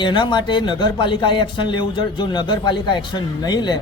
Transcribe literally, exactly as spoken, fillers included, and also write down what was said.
એના માટે નગરપાલિકાએ એક્શન લેવું જોઈએ. જો નગરપાલિકા એક્શન નહીં લે.